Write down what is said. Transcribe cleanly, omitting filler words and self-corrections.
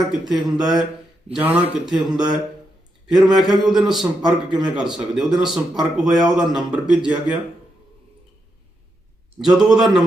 کتھے ہوندا ہے، جانا کتھے ہوندا ہے۔ فیر میں کہیا وی اوہدے نال سمپرک کیویں کر سکدے؟ اوہدے نال سمپرک ہویا، اوہدا نمبر بھیجیا گیا۔ جدوں اوہدا